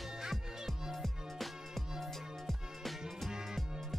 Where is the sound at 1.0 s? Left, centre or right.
Centre.